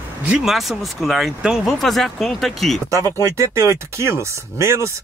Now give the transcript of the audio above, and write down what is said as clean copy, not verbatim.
De massa muscular. Então vamos fazer a conta aqui. Eu tava com 88 quilos, menos